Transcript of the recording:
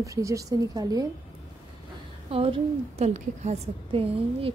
Freezer से निकालिए और तल के खा सकते हैं।